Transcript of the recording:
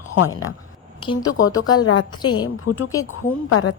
হয় না। কিন্তু গতকাল রাত্রে ভুটুকে ঘুম পাড়াতে